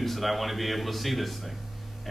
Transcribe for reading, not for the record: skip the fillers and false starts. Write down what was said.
That I want to be able to see this thing.